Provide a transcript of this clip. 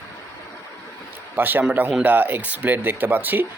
পাশে আমরা একটা Honda x blade দেখতে পাচ্ছি।